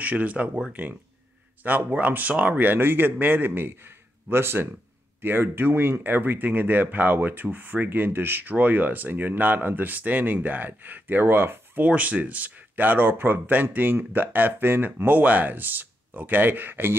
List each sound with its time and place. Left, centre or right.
0.0 s speech: right
1.6 s speech: right
11.8 s speech: right